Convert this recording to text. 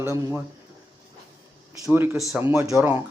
சூரிக்கு செம்ம ஜுரம்.